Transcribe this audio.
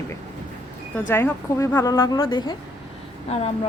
তো যাই হোক, খুবই ভালো লাগলো দেখে। আর আমরা।